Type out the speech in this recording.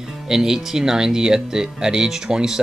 In 1890, at age 27,